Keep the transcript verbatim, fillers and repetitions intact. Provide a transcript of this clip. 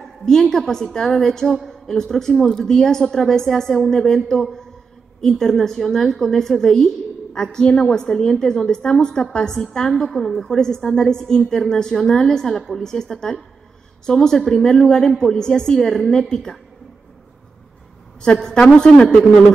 Bien capacitada. De hecho, en los próximos días otra vez se hace un evento internacional con F B I aquí en Aguascalientes, donde estamos capacitando con los mejores estándares internacionales a la Policía Estatal. Somos el primer lugar en policía cibernética. O sea, estamos en la tecnología.